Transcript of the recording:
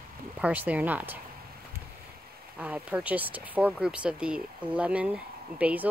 Parsley or not. I purchased 4 groups of the lemon basil.